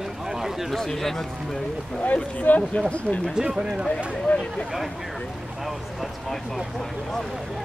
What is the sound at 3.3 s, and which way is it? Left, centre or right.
Speech, centre.